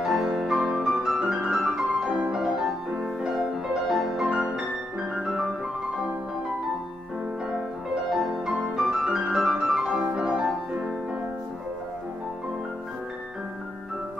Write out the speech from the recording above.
(no speech)